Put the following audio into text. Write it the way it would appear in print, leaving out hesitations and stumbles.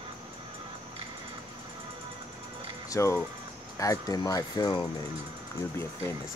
So, act in my film and you'll be a famous